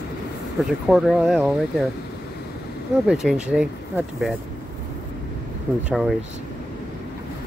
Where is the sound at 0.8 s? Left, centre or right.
Centre.